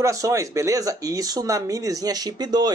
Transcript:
Beleza? Isso na minizinha Chip 2.